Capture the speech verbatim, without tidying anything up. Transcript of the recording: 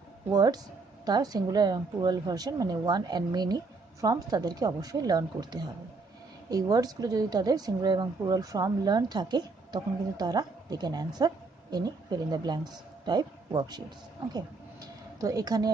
ওয়ার্ডস তার সিঙ্গুলার এবং plural version মানে one and many forms তাদেরকে অবশ্যই লার্ন করতে হবে। এই ওয়ার্ডসগুলো যদি তাদের সিঙ্গুলার এবং plural form learn থাকে, তখন কিন্তু তারা they can answer any fill in the blanks type worksheets, okay? তো এখানে।